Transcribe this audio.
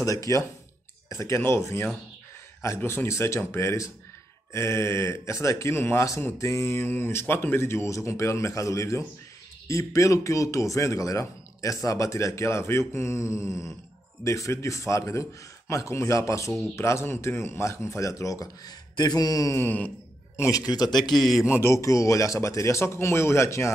Essa daqui, ó. Essa aqui é novinha. As duas são de 7 amperes. Essa daqui no máximo tem uns 4 meses de uso. Eu comprei ela no Mercado Livre, viu? E pelo que eu tô vendo, galera, essa bateria aqui ela veio com defeito de fábrica, entendeu? Mas como já passou o prazo, não tem mais como fazer a troca. Teve um inscrito até que mandou que eu olhasse a bateria, só que como eu já tinha